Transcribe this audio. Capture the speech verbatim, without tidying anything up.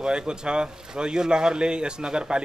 भएको छ र यो लहरले यस नगरपालिका।